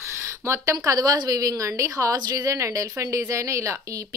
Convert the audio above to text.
మొత్తం కదువాస్ వీవింగ్ అండి. Horse design and elephant design ఇలా ఈ.